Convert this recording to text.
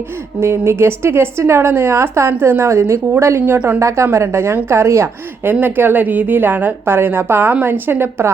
നീ ഗസ്റ്റിന്റെ അവിടെ ആ സ്ഥാനത്ത് നിന്നാൽ മതി, നീ കൂടുതൽ ഇങ്ങോട്ട് ഉണ്ടാക്കാൻ വരണ്ട, ഞങ്ങൾക്കറിയാം എന്നൊക്കെയുള്ള രീതിയിലാണ് പറയുന്നത്. അപ്പോൾ ആ മനുഷ്യന്റെ.